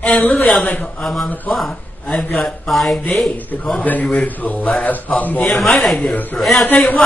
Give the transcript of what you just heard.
And literally, I was like, I'm on the clock. I've got 5 days to call. But then you waited for the last possible minute. Damn right I did. That's right. And I'll tell you what.